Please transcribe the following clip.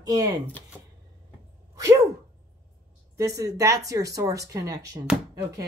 In. Whew! That's your source connection, okay?